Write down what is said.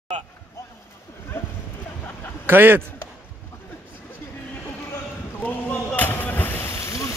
Kayıt.